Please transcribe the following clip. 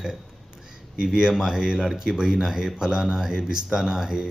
EVM आहे, लाडकी बहीण आहे, फलाना आहे, बिस्ताना आहे.